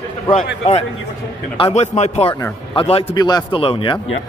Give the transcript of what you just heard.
Right, all right. I'm with my partner. I'd like to be left alone, yeah? Yeah.